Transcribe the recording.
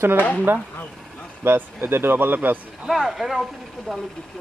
রাখবেন না, ব্যাস এদের ওভারল্যাপে আছে। না, এটা অতিরিক্ত ডালে।